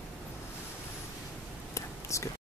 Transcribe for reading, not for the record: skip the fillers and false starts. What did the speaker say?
Yeah, it's good.